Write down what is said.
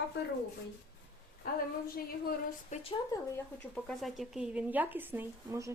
Паперовий. Але ми вже його розпечатали. Я хочу показати, який він якісний. Може,